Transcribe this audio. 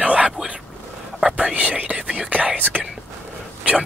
No, I would appreciate if you guys can jump.